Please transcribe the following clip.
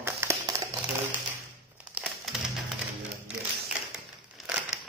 And yes.